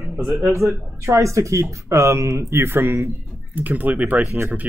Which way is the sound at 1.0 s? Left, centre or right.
Right.